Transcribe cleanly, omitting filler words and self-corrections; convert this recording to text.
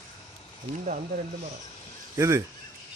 அந்த ரெண்டு மரம். எது?